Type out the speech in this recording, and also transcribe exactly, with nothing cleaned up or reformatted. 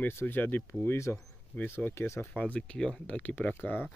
Começou já depois, ó. Começou aqui essa fase aqui, ó, daqui pra cá.